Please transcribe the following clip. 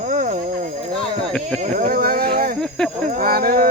ไป ไป ไป หนึ่ง